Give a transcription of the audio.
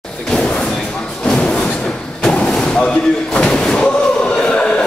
I'll give you a.